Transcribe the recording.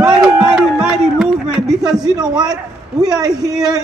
Mighty, mighty, mighty movement, because you know what? We are here.